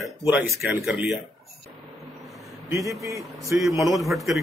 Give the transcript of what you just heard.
पूरा स्कैन कर लिया। डीजीपी श्री मनोज भट्ट के।